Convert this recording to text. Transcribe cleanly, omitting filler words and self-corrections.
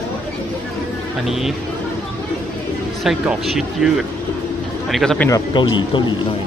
อันนี้ ไส้กรอกชีสยืด อันนี้ก็จะเป็นแบบเกาหลีเกาหลีหน่อย